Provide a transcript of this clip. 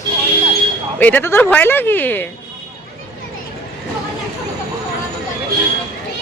এটা তো তোর ভয় লাগে।